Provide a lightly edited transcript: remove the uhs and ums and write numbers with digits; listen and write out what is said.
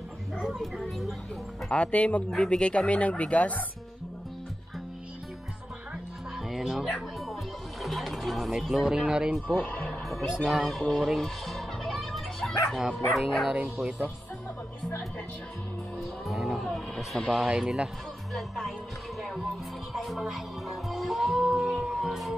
Ate, magbibigay kami ng bigas. Ayan o. May flooring na rin po. Tapos na ang flooring. Na flooringan na rin po ito. Ayan o. Tapos na bahay nila. Tayo, hindi werewolves, hindi tayo mga halimaw.